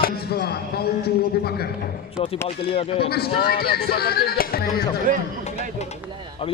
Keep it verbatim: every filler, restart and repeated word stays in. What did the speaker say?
चौथी बॉल के लिए अगेन और अबू बकर की। अगली।